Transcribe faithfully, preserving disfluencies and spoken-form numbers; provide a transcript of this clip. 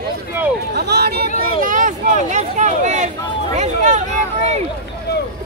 Come on, Emory, last one. Let's go, baby. Let's go, Emory.